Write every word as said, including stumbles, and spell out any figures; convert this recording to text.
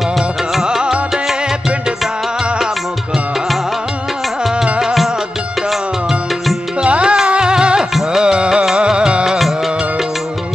सारे पिंड दा मुका दिता।